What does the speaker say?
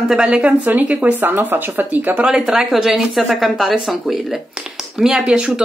Tante belle canzoni che quest'anno faccio fatica, però le tre che ho già iniziato a cantare sono quelle. Mi è piaciuto.